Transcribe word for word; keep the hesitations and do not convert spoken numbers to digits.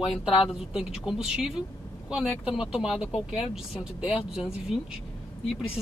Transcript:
A entrada do tanque de combustível, conecta numa tomada qualquer de cento e dez, duzentos e vinte e precisa.